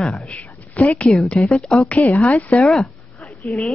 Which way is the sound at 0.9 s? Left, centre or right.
Centre.